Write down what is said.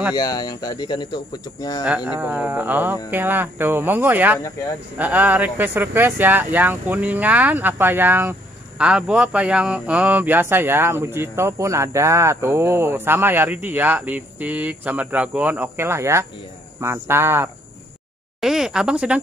Iya, yang tadi kan itu pucuknya, ini bonggol-bonggolnya. Oke lah, tuh monggo ya. Banyak ya di sini. Request-request ya, yang kuningan apa yang albo apa yang biasa ya, Mujito pun ada tuh. Sama ya Ridi ya, lipstick sama dragon, oke lah ya. Iya. Mantap. Abang sedang